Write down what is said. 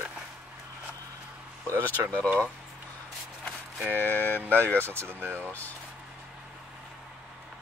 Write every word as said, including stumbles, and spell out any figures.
But I just turned that off. And now you guys can see the nails.